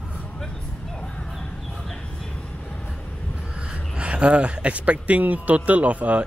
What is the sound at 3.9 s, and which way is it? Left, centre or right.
Speech, right.